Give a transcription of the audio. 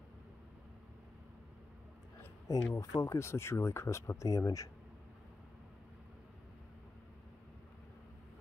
Manual focus, that should really crisp up the image.